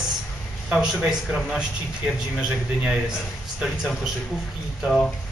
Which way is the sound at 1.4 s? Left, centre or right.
Centre.